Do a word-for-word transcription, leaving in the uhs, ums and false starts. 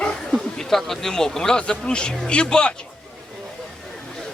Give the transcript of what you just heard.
І так одним оком. Раз заплющив і бачить.